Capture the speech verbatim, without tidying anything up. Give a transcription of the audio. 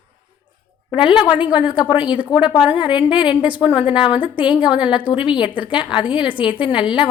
நல்லா வதங்கி வந்ததுக்கப்புறம் இது கூட பாருங்கள், ரெண்டே ரெண்டு ஸ்பூன் வந்து நான் வந்து தேங்காய் வந்து நல்லா துருவி எடுத்திருக்கேன். அதையும் இதில் சேர்த்து நல்லா.